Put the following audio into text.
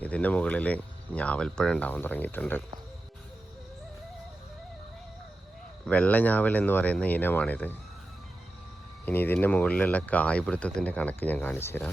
ഇതിന്റെ മുകളിൽ ഞാവൽപ്പഴം ഉണ്ടാവാൻ തുടങ്ങിയിട്ടുണ്ട്. വെള്ള ഞാവൽ എന്ന് പറയുന്ന ഇനമാണിത്. ഇനി ഇതിന്റെ മുകളിലുള്ള കായ്പിടുത്തത്തിന്റെ കണക്ക് ഞാൻ കാണിച്ചു തരാം.